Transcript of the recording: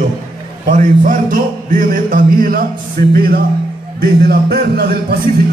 Para Infarto viene Daniela Cepeda desde la Perla del Pacífico.